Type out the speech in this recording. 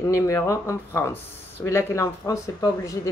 Numéro en France. ولا كاين en France, c'est pas obligé.